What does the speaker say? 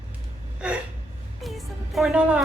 โอ้ยน่ารัก